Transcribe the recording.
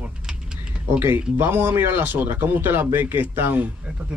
Ok, vamos a mirar las otras. ¿Cómo usted las ve que están? Esta tiene